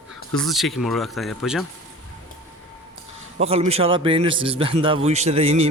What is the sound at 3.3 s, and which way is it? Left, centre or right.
A man's voice, centre.